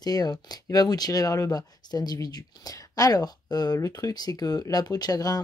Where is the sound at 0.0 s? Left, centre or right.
Left.